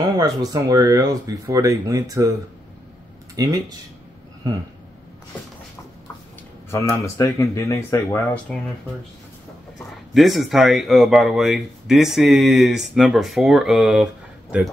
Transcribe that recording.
Stormwatch was somewhere else before they went to Image. If I'm not mistaken, didn't they say Wildstorm at first? This is tight, by the way. This is number 4 of the